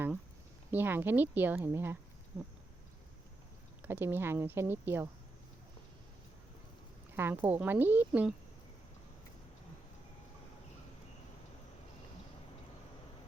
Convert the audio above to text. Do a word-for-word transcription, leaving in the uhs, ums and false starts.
มีหางแค่นิดเดียวเห็นไหมคะ ก็จะมีหางอยู่แค่นิดเดียว หางโผล่มานิดนึง